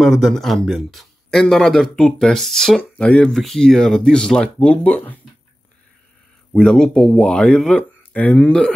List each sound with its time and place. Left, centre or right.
0.0 s speech: centre
3.0 s speech: left
3.3 s speech: centre
4.6 s speech: left
6.5 s speech: centre
8.1 s speech: left